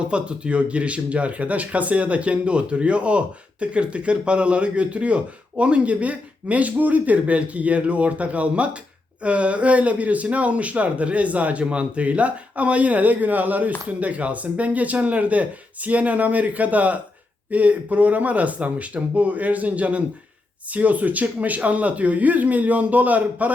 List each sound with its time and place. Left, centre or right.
0.1 s speech: right